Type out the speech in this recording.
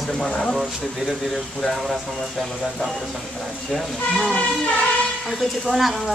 मना कऽ छै, धीरे धीरे पूरा हमरा समस्या भऽ जायत, ऑपरेशन करा छियै ने। हँ, हम कहै छियै कहुना कऽ।